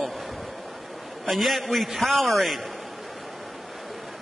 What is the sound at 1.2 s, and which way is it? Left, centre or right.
A man's voice, centre.